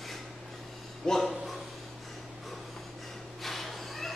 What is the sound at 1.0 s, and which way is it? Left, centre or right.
Speech, centre.